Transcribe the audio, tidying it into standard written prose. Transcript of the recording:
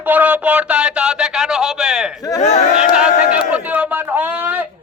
বড় পর্দায় তা দেখানো হবে। এটা থেকে প্রতীয়মান হয়।